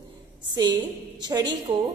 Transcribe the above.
से छड़ी को।